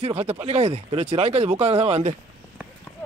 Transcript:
뒤로 갈 때 빨리 가야 돼. 그렇지. 라인까지 못 가는 사람은 안 돼.